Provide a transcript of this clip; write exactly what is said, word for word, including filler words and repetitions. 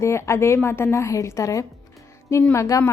ಅದೇ ಮಾತನ್ನು ಹೇಳ್ತಾರೆ, ನಿನ್ನ ಮಗ.